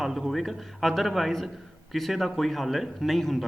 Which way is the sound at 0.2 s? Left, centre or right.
Centre.